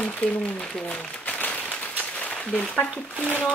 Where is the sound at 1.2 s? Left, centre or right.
Left.